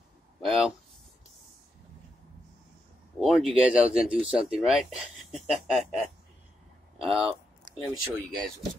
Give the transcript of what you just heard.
Well, warned you guys I was going to do something, right? Let me show you guys what's